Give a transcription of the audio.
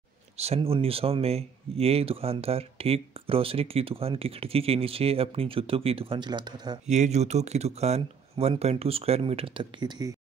सन 1900 में ये दुकानदार ठीक ग्रोसरी की दुकान की खिड़की के नीचे अपनी जूतों की दुकान चलाता था। ये जूतों की दुकान 1.2 स्क्वायर मीटर तक की थी।